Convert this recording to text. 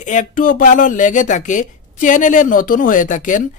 একটুও ভালো লেগে থাকে, চ্যানেলে নতুন হয়ে থাকেন,